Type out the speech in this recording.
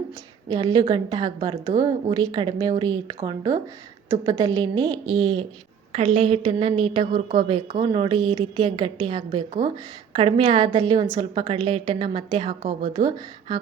ಎಲ್ಲೂ ಗಂಟು ಹಾಕಬಾರ್ದು. ಉರಿ ಕಡಿಮೆ ಉರಿ ಇಟ್ಕೊಂಡು ತುಪ್ಪದಲ್ಲಿನೇ ಈ ಕಡಲೆ ಹಿಟ್ಟನ್ನು ನೀಟಾಗಿ ಹುರ್ಕೋಬೇಕು. ನೋಡಿ, ಈ ರೀತಿಯಾಗಿ ಗಟ್ಟಿ ಹಾಕಬೇಕು. ಕಡಿಮೆ ಆದಲ್ಲಿ ಒಂದು ಸ್ವಲ್ಪ ಕಡಲೆ ಹಿಟ್ಟನ್ನು ಮತ್ತೆ ಹಾಕೋಬೋದು.